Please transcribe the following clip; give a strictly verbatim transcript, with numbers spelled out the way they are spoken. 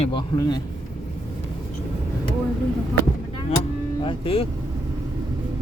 บ่หรือไง โอ้ยลืมของเขามาได้ เอาไปถือ